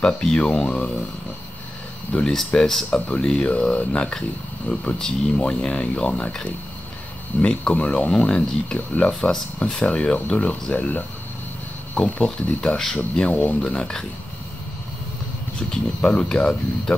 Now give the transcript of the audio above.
Papillons de l'espèce appelée nacré, le petit, moyen et grand nacré. Mais comme leur nom l'indique, la face inférieure de leurs ailes comporte des taches bien rondes nacrées, ce qui n'est pas le cas du